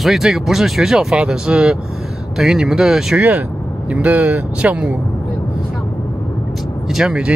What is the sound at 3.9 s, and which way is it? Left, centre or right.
Speech, right.